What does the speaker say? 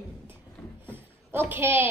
Okay.